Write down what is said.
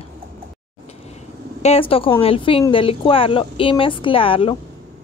Esto con el fin de licuarlo y mezclarlo.